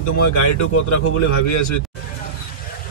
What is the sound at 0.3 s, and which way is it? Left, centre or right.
A man's voice, left.